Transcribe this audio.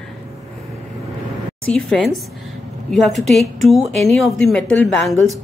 See friends, you have to take two any of the metal bangles.